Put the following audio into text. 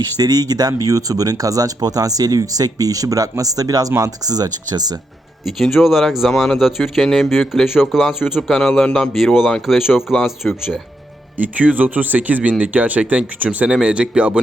İşleri iyi giden bir YouTuber'ın kazanç potansiyeli yüksek bir işi bırakması da biraz mantıksız açıkçası. İkinci olarak zamanında Türkiye'nin en büyük Clash of Clans YouTube kanallarından biri olan Clash of Clans Türkçe. 238 binlik gerçekten küçümsenemeyecek bir abone.